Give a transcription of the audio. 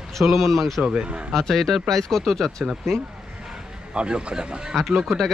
16 মণ মাংস হবে। আচ্ছা, এটার প্রাইস কত চাচ্ছেন আপনি? 8 লক্ষ টাকা। 8 লক্ষ টাকা।